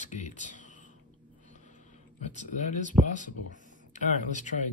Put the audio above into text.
Skates. That is possible. All right, let's try.